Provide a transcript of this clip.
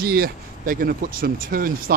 Year they're going to put some turnstile.